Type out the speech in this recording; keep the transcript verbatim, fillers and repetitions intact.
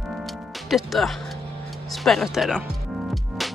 Detta spelet är det.